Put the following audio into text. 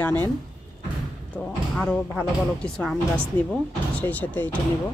জানেন। তো আরও ভালো ভালো কিছু আম গাছ নেব, সেই সাথে এটা নেব।